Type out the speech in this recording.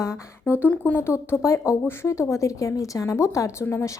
নতুন কোনো তথ্য পাই, অবশ্যই তোমাদেরকে আমি জানাবো। তার জন্য আমার।